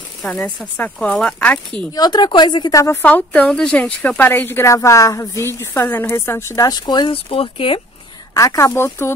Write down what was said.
Tá nessa sacola aqui. E outra coisa que tava faltando, gente, que eu parei de gravar vídeo fazendo o restante das coisas, porque acabou tudo.